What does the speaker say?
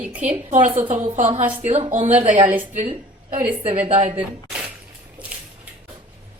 Yıkayayım. Sonrasında tavuğu falan haşlayalım. Onları da yerleştirelim. Öyle size veda ederim.